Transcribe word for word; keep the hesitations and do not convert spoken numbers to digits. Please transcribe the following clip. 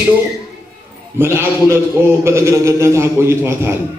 ሲሉ መልአኩ ነጥቆ በእግረ ገነት አቆይቷታል።